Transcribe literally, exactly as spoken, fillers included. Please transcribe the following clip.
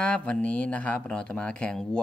วันนี้นะครับเราจะมาแข่งวัว